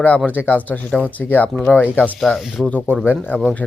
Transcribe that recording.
আমার যে কাজটা সেটা হচ্ছে কি, আপনারাও এই কাজটা দ্রুত করবেন এবং।